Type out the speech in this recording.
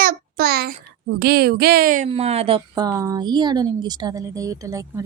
ಉಗೆ ಉಗೆ ಮಾದಪ್ಪ. ಈ ಹಾಡು ನಿಮ್ಗೆ ಇಷ್ಟ ಆದಲ್ಲಿ ದಯವಿಟ್ಟು ಲೈಕ್ ಮಾಡಿ.